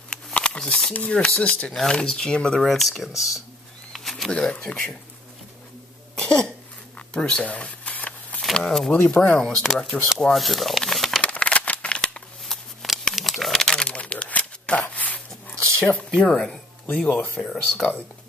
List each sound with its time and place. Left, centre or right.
0.1 s a sound: centre
0.9 s speech: left
2.6 s speech: centre
3.9 s bird: centre
4.3 s speech: centre
6.1 s cough: centre
7.0 s a sound: centre
8.5 s speech: centre
9.0 s speech: centre
10.3 s crumpling: centre
11.2 s a sound: centre
13.1 s crumpling: centre
17.1 s speech: left
17.4 s speech: centre